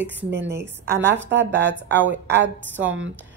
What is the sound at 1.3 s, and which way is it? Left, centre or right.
Speech, right.